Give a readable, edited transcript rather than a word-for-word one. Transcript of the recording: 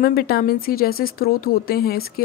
में vitamin C जैसे स्रोत होते हैं। इसके।